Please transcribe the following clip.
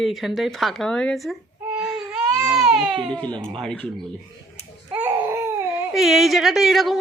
এইখানটায় ফাঁকা হয়ে গেছে। না, ওখানে কেটেছিলাম ভারী চুল বলে। এই জায়গাটা এরকম।